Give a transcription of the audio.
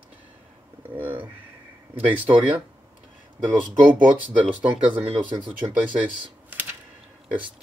De historia de los GoBots de los Tonkas de 1986.